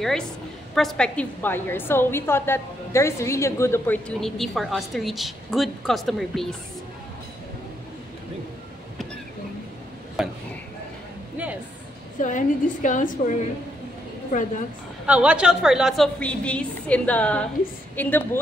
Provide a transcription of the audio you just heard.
Prospective buyers. So we thought that there is really a good opportunity for us to reach good customer base. Yes. So any discounts for products? Watch out for lots of freebies in the booth.